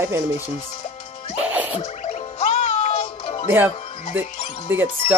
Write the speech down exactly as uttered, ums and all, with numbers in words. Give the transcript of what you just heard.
Animations. They have, they, they get stuck.